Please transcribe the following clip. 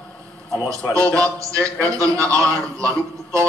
Ama është realitet. Kuptova pse erdhën me armë, vlla, nuk kuptova.